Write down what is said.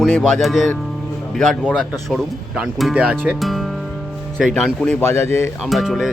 বাজাজের বিরাট বড় একটা শোরুম ডানকুনিতে আছে। সেই ডানকুনি বাজাজে আমরা চলে।